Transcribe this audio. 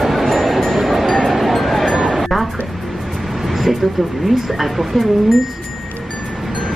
4. Cet autobus a pour terminus.